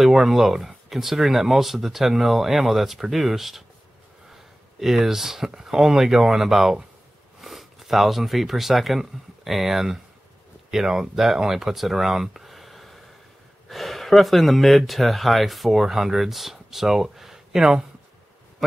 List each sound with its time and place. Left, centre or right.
0.0 s speech: centre
4.7 s speech: centre